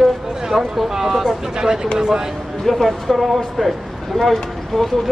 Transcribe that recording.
断固戦っていきたいと思います。皆さん力を合わせて長い闘争。